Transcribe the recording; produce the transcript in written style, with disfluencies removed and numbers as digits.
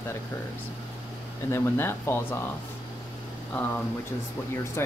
That occurs. And then when that falls off, which is what you're starting